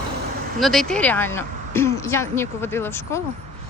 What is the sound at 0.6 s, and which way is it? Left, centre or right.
A woman's voice, centre.